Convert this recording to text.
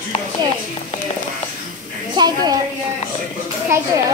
Can I get it? Can I get it?